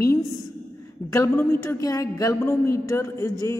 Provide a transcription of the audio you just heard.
Means galvanometer क्या है? Galvanometer is a